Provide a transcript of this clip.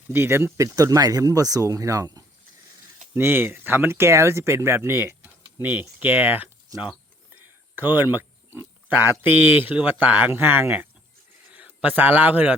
ดีแต่มันเป็นต้นไม้ที่มันบ่สูงพี่น้อง นี่ ถ้ามันแก่มันสิเป็นแบบนี้ นี่แก่เนาะ เขาเอิ้นหมากตาตีหรือว่าตาห่างๆ อ่ะ ภาษาลาวเขาเอิ้นว่า